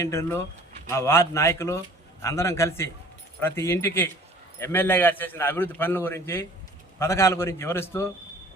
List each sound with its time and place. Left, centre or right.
0.0 s a man's voice: centre